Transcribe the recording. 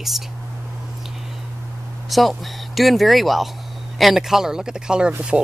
So, doing very well. And the color, look at the color of the foliage.